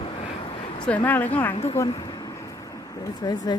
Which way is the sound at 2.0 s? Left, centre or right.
Left.